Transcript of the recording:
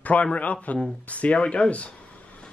Primer it up and see how it goes.